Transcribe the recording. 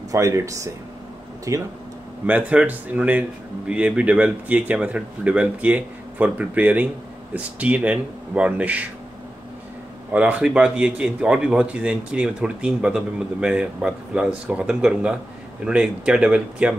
Pirates से, ठीक है ना। मेथड्स इन्होंने ये भी डेवलप किए, क्या मेथड डेवलप किए for preparing steel and varnish. और आखिरी बात ये कि और भी बहुत चीज़ें इनकी नहीं, मैं थोड़ी तीन बातों पे मैं बात क्लास को ख़त्म करूँगा। इन्होंने क्या डेवलप किया?